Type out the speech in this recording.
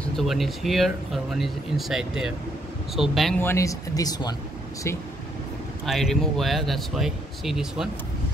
The one is here or one is inside there. So bang one is this one. See, I remove wire, that's why. See this one.